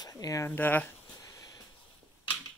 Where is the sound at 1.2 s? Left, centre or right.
Left.